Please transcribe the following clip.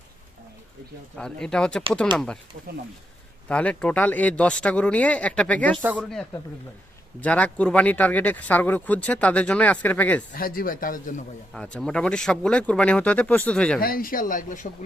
আর এটা হচ্ছে প্রথম নাম্বার। প্রথম নাম্বার। তাহলে টোটাল এই 10টা গরু নিয়ে একটা প্যাকেজ। 10টা করে নিয়ে একটা প্যাকেজ ভাই। যারা কুরবানি টার্গেটে সার গরু খুঁজছে তাদের জন্য আজকের প্যাকেজ। হ্যাঁ জি ভাই, তাদের জন্য ভাইয়া। আচ্ছা, মোটামুটি সবগুলোই কুরবানি হতে হতে প্রস্তুত হয়ে যাবে। হ্যাঁ ইনশাআল্লাহ, এগুলো সবগুলো।